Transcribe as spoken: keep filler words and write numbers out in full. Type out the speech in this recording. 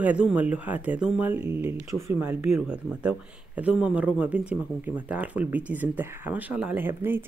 هذوما اللوحات هذوما اللي تشوفي مع البيرو هذوما تو، هذوما من روما بنتي، ماكم كيما تعرفوا ال bêtises نتاعها ما شاء الله عليها بنيتي.